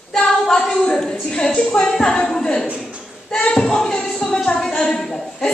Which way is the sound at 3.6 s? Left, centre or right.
Centre.